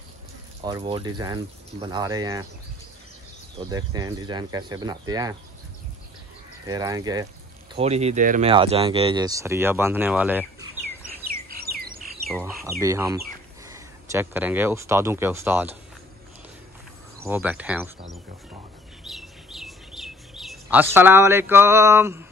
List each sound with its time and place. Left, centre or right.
0.7 s speech: centre
3.5 s speech: centre
6.7 s speech: centre
11.5 s bird: right
12.3 s speech: centre
17.2 s speech: centre
19.0 s bird vocalization: centre